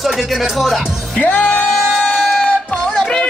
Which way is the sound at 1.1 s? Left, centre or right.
Left.